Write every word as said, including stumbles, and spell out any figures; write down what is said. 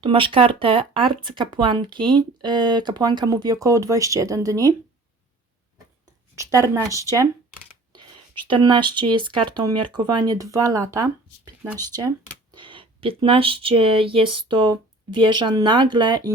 Tu masz kartę arcykapłanki. Yy, kapłanka mówi około dwadzieścia jeden dni. czternaście. czternaście jest kartą umiarkowanie dwa lata. piętnaście. piętnaście jest to wieża nagle i